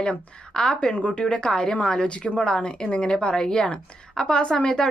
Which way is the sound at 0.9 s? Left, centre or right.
Left.